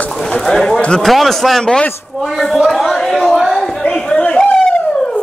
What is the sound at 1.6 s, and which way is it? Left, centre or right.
Speech, centre.